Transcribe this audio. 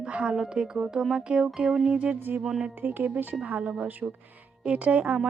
ভালো থেকো। তোমাকেও কেউ নিজের জীবনের থেকে বেশি ভালোবাসুক, এটাই আমার।